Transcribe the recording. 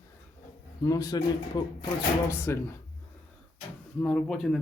Ну, сьогодні працював сильно. На роботі не.